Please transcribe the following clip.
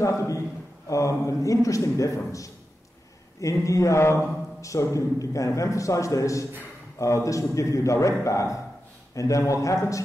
Out to be an interesting difference. In the so to kind of emphasize this, this would give you a direct path, and then what happens